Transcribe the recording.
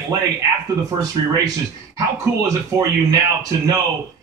Leg after the first three races. How cool is it for you now to know